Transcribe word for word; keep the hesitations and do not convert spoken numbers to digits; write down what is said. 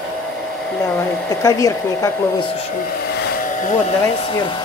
Давай. Так а верхний как мы высушим? Вот, давай сверху.